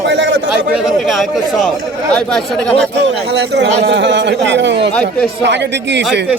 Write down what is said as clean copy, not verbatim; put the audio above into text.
I 2000 টাকা, 2100, I 2200 টাকা, I 2300। আগে ঠিকই।